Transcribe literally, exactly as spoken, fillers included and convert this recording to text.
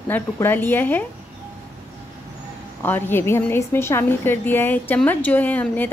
इतना टुकड़ा लिया है और ये भी हमने इसमें शामिल कर दिया है। चम्मच जो है हमने।